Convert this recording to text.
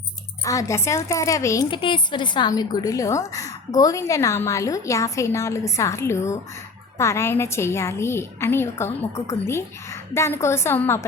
ఆ దశావతార వెంకటేశ్వర స్వామి గుడిలో గోవిందనామాలు 54 సార్లు పారాయణ చేయాలి అని ఒక మొక్కుకుంది. దానికోసం మా.